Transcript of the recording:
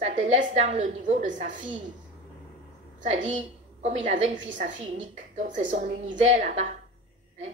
Ça te laisse dans le niveau de sa fille. Ça dit, comme il avait une fille, sa fille unique. Donc c'est son univers là-bas. Hein?